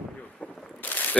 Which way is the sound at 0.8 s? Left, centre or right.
Left.